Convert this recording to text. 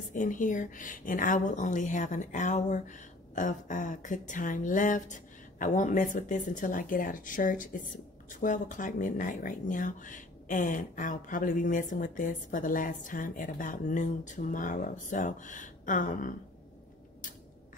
In here, and I will only have an hour of cook time left. I won't mess with this until I get out of church. It's 12 o'clock midnight right now, and I'll probably be messing with this for the last time at about noon tomorrow. So